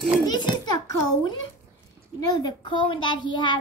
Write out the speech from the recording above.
This is the cone. You know the cone that he has.